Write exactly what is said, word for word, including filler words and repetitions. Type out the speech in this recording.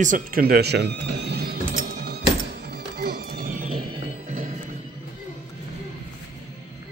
Decent condition.